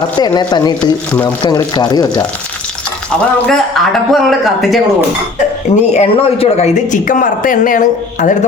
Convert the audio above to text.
വറുത്ത എണ്ണയെ തന്നെ ഇട്ട് നമുക്ക് അങ്ങോട്ട് കറി വെക്കാം. അപ്പൊ നമുക്ക് അടപ്പ് അങ്ങോട്ട് കത്തിച്ചങ്ങോട്ട് കൊടുക്കും. ഇനി എണ്ണ ഒഴിച്ചു കൊടുക്കാം. ഇത് ചിക്കൻ വറുത്ത എണ്ണയാണ്, അതെടുത്ത്.